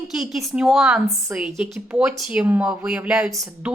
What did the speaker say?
Якісь нюанси, які потім виявляються дуже.